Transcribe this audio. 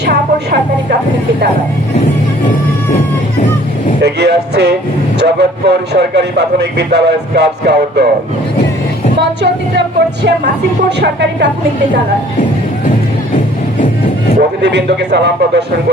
শাহপুর সরকারি প্রাথমিক বিদ্যালয়। এগিয়ে আসছে জগৎপুর সরকারি প্রাথমিক বিদ্যালয় কাব স্কাউট দল। মঞ্চ অতিক্রম করছে মাসিমপুর সরকারি প্রাথমিক বিদ্যালয়। অতিথিবৃন্দকে সালাম প্রদর্শন।